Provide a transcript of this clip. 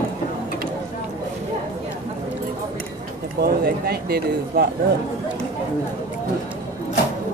The boy, they think that it is locked up.